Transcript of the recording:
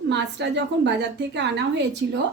মাছটা যখন বাজার থেকে আনা হয়েছিল,